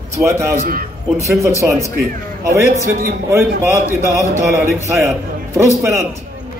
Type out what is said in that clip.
2025. Aber jetzt wird im Alten Bad in der Achentalhalle gefeiert. Prost beieinander!